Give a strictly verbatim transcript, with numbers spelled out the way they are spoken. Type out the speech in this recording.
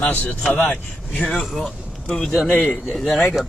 Masse de travail. Je peux vous donner des règles.